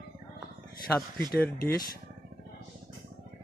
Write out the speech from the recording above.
7 ফিটের ডিশ।